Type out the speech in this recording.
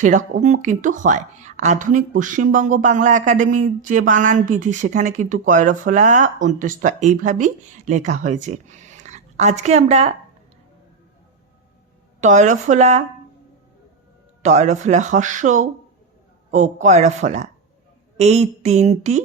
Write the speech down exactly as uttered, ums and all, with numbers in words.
সেরকম কিন্তু হয়। আধুনিক পশ্চিমবঙ্গ বাংলা একাডেমির যে বানান বিধি, সেখানে কিন্তু কয়রফলা অন্ত্যেষ্টি এইভাবেই লেখা হয়েছে। আজকে আমরা তয়রফলা, তয়রফলা হর্ষ ও কয়রফলা এই তিনটি।